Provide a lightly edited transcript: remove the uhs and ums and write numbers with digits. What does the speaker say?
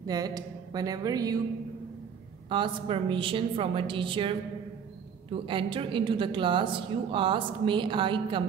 That whenever you ask permission from a teacher to enter into the class, you ask, "May I come